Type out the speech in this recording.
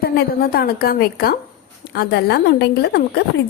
തന്നെ ഇതൊന്ന് തണുക്കാൻ വെക്കാം. അതല്ലാന്നുണ്ടെങ്കിൽ നമുക്ക് ഫ്രിഡ്ജ്.